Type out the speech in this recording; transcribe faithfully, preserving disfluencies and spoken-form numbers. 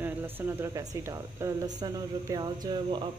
लहसुन अदरक ऐसे ही डाल, लहसुन और प्याज जो है वो आप।